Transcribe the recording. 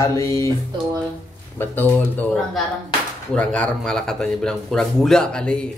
Betul. Betul tuh. Kurang garam. Kurang garam malah katanya bilang kurang gula kali.